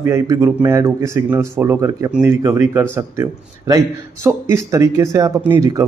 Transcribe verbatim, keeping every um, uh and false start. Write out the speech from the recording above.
V I P group में add होकर signals follow करके अपनी रिकवरी कर सकते हो, राइट। सो इस तरीके से आप अपनी रिकवरी।